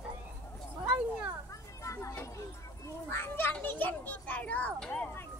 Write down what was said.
Panjang di kita do.